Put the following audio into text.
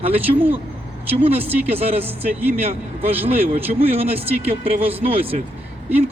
Але чому настільки зараз це ім'я важливо? Чому його настільки превозносять?